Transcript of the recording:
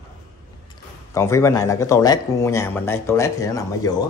Còn phía bên này là cái toilet của ngôi nhà mình đây. Toilet thì nó nằm ở giữa.